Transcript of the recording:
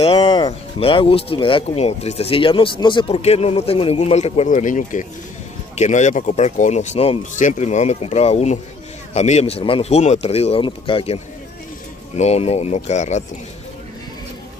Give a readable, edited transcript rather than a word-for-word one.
Me da gusto y me da como tristecilla. No sé por qué, no tengo ningún mal recuerdo de niño que no había para comprar conos. No, siempre mi mamá me compraba uno. A mí y a mis hermanos, uno de perdido, uno por cada quien. No cada rato.